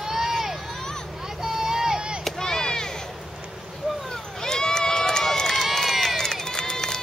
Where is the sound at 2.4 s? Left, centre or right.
Centre.